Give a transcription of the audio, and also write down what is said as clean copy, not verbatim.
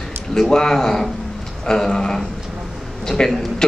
หรือว่า จะเป็นจุด